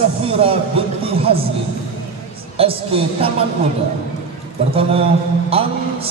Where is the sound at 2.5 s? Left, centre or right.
Centre.